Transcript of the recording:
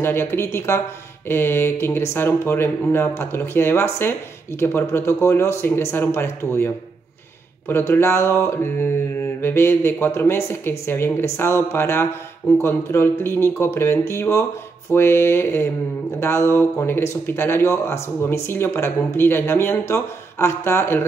En área crítica, que ingresaron por una patología de base y que por protocolo se ingresaron para estudio. Por otro lado, el bebé de 4 meses que se había ingresado para un control clínico preventivo fue dado con egreso hospitalario a su domicilio para cumplir aislamiento hasta el